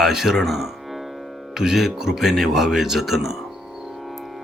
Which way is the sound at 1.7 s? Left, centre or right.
Centre.